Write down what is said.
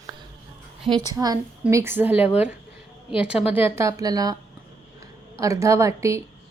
हे छान मिक्स झाल्यावर याच्यामध्ये आता आपल्याला अर्धा वाटी.